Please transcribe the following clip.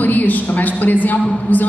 Turística, mas, por exemplo, usando